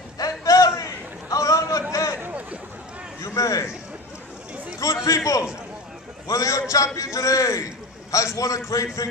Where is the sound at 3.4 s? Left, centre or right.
Left.